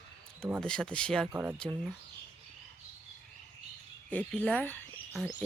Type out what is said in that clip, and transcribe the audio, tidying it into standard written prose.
তোমাদের সাথে শেয়ার করার জন্য। এই পিলার আর।